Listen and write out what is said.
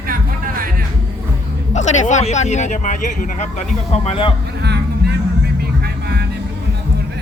ก็ได้ฟอนก่อน โอ้ FC น่าจะมาเยอะอยู่นะครับ ตอนนี้ก็เข้ามาแล้ว มันห่างตรงนี้มันไม่มีใครมาเนี่ยเป็นคนละคน